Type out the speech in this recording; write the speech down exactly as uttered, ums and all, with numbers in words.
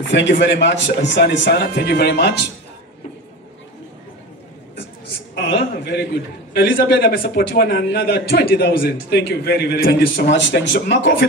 Thank you very much. Asante sana. Thank you very much. Ah, very good. Elizabeth amesapotiwa na another twenty thousand. Thank you very very much. Thank you so much. Thank you so Makofi.